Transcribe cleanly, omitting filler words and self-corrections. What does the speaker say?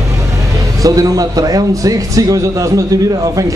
So, die Nummer 63, also dass wir die wieder auf ein